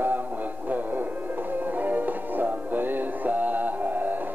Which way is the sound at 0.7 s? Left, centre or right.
Right.